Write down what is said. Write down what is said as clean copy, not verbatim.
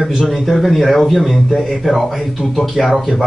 Bisogna intervenire ovviamente, e però è il tutto chiaro che va.